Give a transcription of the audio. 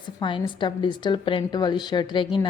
Fine stuff digital print والی shirt رہے گی۔